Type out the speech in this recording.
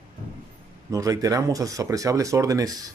Nos reiteramos a sus apreciables órdenes.